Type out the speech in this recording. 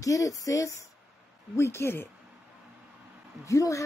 Get it, sis. We get it. You don't have